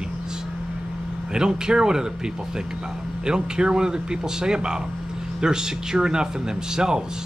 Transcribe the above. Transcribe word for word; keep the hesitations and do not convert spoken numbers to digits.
They don't care what other people think about them. They don't care what other people say about them. They're secure enough in themselves.